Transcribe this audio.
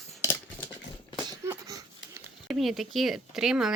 Потрібні такі три маленькі.